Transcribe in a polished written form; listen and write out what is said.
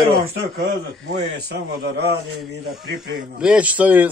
Nemam šta kazat, moje je samo da radim i da pripremam. Neće to.